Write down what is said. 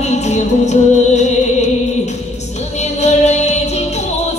酒醉，思念的人已经不。